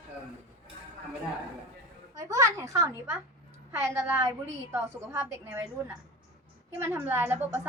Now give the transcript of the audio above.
เออ ทำไม่ได้ด้วย เฮ้ยเพื่อนเห็นข่าวนี้ปะภัยอันตรายบุหรี่ต่อสุขภาพเด็กในวัยรุ่นอะ ที่มันทำลายระบบประสาท